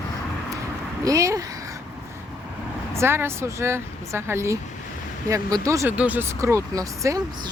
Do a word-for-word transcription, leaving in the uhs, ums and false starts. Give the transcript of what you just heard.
І зараз уже взагалі якби дуже-дуже скрутно з цим, з.